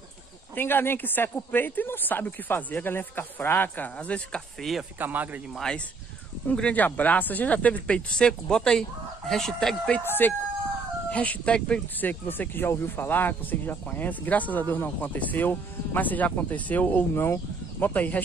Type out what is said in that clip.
Tem galinha que seca o peito e não sabe o que fazer. A galinha fica fraca, às vezes fica feia, fica magra demais. Um grande abraço. Você já teve peito seco? Bota aí, hashtag peito seco. Hashtag peito seco. Você que já ouviu falar, você que já conhece. Graças a Deus não aconteceu, mas se já aconteceu ou não, bota aí.